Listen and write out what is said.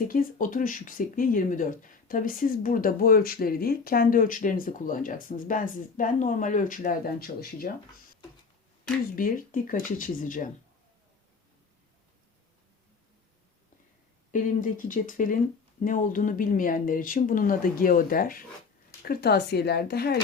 8, oturuş yüksekliği 24. Tabi siz burada bu ölçüleri değil, kendi ölçülerinizi kullanacaksınız. Ben normal ölçülerden çalışacağım. Düz bir dik açı çizeceğim. Elimdeki cetvelin ne olduğunu bilmeyenler için bunun adı geoder. Kırtasiyelerde her